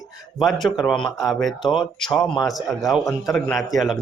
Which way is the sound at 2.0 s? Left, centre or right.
Centre.